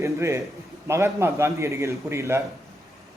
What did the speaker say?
என்று மகாத்மா காந்தியடிகள் கூறியுள்ளார்.